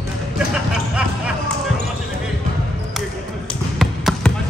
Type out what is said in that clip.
They don't want you to hate.